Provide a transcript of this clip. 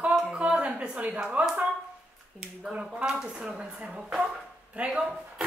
Cocco, sempre solita cosa. Quindi Eccolo qua, questo lo conservo qua. Prego.